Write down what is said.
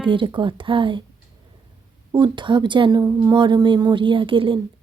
কথায় উদ্ধব যেন মরমে মরিয়া গেলেন।